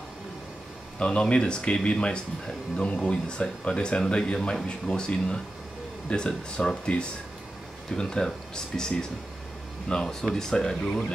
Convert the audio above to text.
Now normally the scabies mites don't go inside, but there's another ear mite which goes in. There's a Psoroptes, different type of species. Now, so this side I do,